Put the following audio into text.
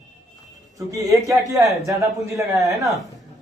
क्योंकि ए क्या किया है, ज्यादा पूंजी लगाया है ना।